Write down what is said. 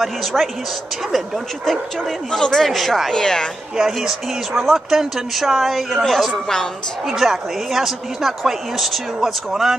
But he's right, he's timid, don't you think, Jillian? He's very timid, shy. Yeah. Yeah, he's reluctant and shy. You know, a little overwhelmed. Exactly. He's not quite used to what's going on.